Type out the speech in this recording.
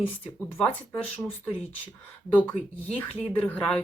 У 21 сторіччі, доки їх лідери грають.